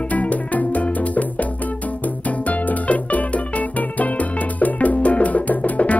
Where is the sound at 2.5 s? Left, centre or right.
Left.